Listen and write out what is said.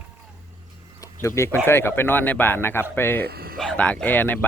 ดุกดิกมันเคยกลับไปนอนในบ้านนะครับ ไปตากแอร์ในบ้าน